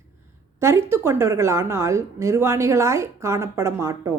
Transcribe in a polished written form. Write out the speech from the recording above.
தரித்து கொண்டவர்களானால் நிர்வாணிகளாய் காணப்பட மாட்டோம்.